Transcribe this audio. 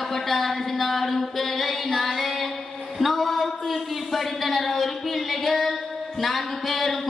நாடும் பேழையினாலே நோவாவுக்கு கீழ்ப்படிந்தனர் அவர் பிள்ளைகள் 4 பேரும்.